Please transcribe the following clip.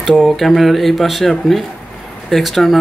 তো ক্যামেরার এই পাশে আপনি এক্সটার্নাল।